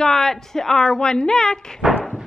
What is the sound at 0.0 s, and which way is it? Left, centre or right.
Speech, centre.